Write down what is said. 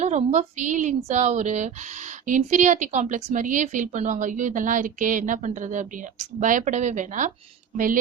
ரொம்ப ஃபீலிங்ஸாக ஒரு inferiority complex மாதிரியே ஃபீல் பண்ணுவாங்க. ஐயோ இதெல்லாம் இருக்கே என்ன பண்ணுறது அப்படின்னு. பயப்படவே வேணாம். வெள்ளை.